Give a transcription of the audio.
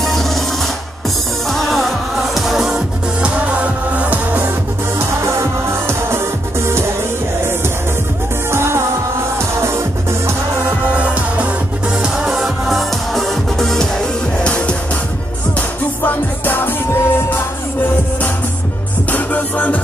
Toofan est arrivé, arrivé. Plus besoin de.